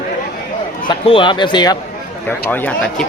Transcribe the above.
สักครู่ครับ FC ครับ เดี๋ยวขออนุญาตตัดคลิป